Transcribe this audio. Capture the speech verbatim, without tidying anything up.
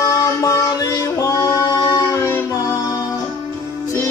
Maliwaima.